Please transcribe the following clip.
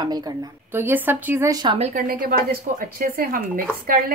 शामिल करना। तो ये सब चीज़ें शामिल करने के बाद इसको अच्छे से हम मिक्स कर लें।